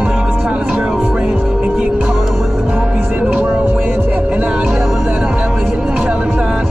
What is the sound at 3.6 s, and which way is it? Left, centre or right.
Hum, right.